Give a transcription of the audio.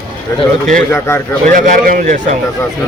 పూజా కార్యక్రమం చేస్తాము.